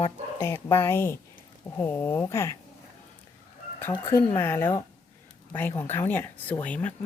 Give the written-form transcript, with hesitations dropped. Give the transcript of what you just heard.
แตกใบ โอ้โหค่ะ เขาขึ้นมาแล้ว ใบของเขาเนี่ยสวยมาก